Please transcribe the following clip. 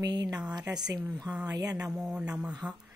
నారసింహాయ నమో నమః.